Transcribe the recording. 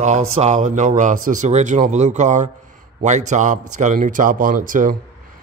All solid, no rust. This original blue car, white top. It's got a new top on it too.